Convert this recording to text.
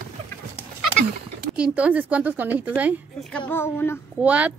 Aquí entonces, ¿cuántos conejitos hay? Se escapó uno. 4.